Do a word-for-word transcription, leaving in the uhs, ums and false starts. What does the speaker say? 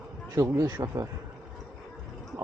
Çılgın şoför.